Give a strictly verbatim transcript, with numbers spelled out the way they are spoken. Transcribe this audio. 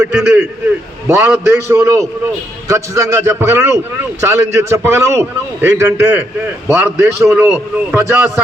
పెట్టింది. భారతదేశంలో ఖచ్చితంగా చెప్పగలను, ఛాలెంజ్ చేసి చెప్పగలను ఏంటంటే, భారతదేశంలో ప్రజా.